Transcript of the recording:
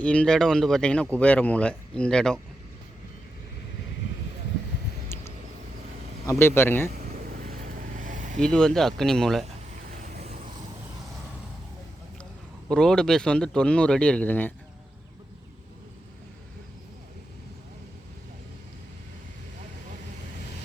இந்த இடம் வந்து பார்த்திங்கன்னா குபேர மூலை. இந்த இடம் அப்படியே பாருங்கள், இது வந்து அக்னி மூலை. ரோடு பேஸ் வந்து 90 அடி இருக்குதுங்க.